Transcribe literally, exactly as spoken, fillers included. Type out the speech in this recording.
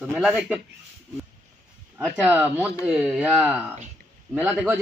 তো মেলা দেখতে, আচ্ছা মদ ইয়া মেলা দেখো।